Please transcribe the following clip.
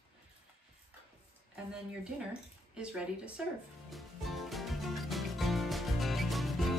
And then your dinner is ready to serve.